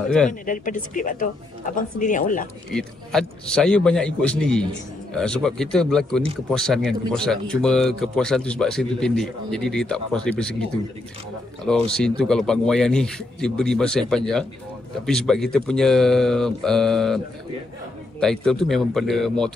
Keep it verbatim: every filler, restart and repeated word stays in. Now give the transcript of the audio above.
Kan? Mana daripada skrip atau abang sendiri yang olah? It, ad, saya banyak ikut sendiri. Uh, sebab kita berlakon ni kepuasan kan, kepuasan. Cuma kepuasan tu sebab scene tu pendek. Jadi dia tak puas daripada segi tu. Kalau scene tu, kalau panggung wayang ni, dia beri masa yang panjang. Tapi sebab kita punya uh, title tu memang pada more.